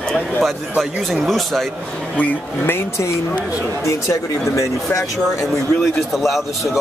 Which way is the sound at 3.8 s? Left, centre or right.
Left.